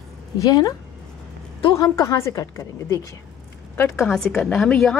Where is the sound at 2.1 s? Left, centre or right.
Left.